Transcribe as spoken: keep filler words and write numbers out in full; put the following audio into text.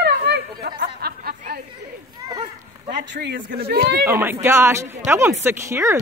That tree is gonna be. Oh my gosh, that one's secure.